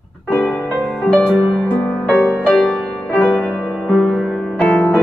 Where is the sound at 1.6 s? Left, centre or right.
Centre.